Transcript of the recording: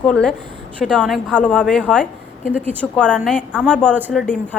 করলে সেটা অনেক ভালোভাবেই হয়, কিন্তু কিছু করার নেই। আমার বড় ছেলে ডিম খাবে।